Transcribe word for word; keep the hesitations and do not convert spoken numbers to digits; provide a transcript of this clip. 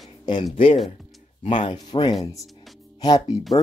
And there, my friends, happy birthday.